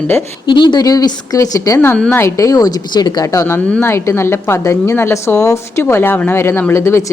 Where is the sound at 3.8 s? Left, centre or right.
Left.